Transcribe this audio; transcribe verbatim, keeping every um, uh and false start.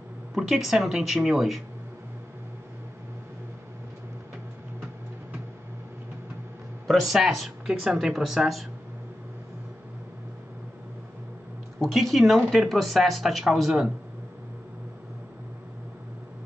Por que que você não tem time hoje? Processo. Por que que você não tem processo? O que que não ter processo está te causando?